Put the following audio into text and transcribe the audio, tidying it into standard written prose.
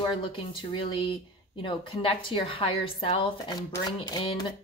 Are looking to really, connect to your higher self and bring in